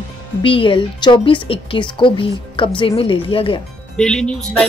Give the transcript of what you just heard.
BL 2421 को भी कब्जे में ले लिया गया। Daily news 9।